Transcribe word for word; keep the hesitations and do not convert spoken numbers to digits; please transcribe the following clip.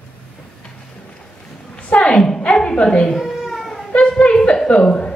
So, everybody, let's play football.